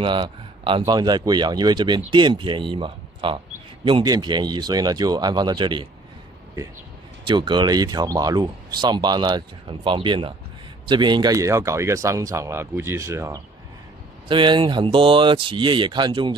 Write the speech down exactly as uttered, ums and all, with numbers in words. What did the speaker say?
啊，安放在贵阳，因为这边电便宜嘛，啊，用电便宜，所以呢就安放在这里，就隔了一条马路，上班呢很方便的。这边应该也要搞一个商场了，估计是啊。这边很多企业也看中。